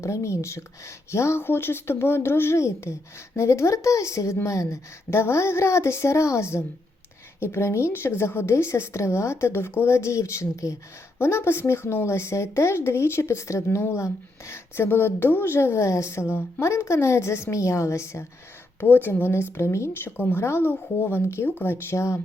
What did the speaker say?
Промінчик. Я хочу з тобою дружити. Не відвертайся від мене, давай гратися разом. І промінчик заходився стрибати довкола дівчинки. Вона посміхнулася і теж двічі підстрибнула. Це було дуже весело. Маринка навіть засміялася. Потім вони з промінчиком грали у хованки, у квача.